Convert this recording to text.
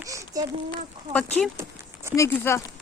Cebime koy. Bakayım. Ne güzel.